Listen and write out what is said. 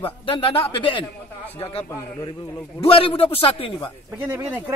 Pak, dan dana APBN. Sejak kapan? 2020? 2021 ini, Pak. Begini.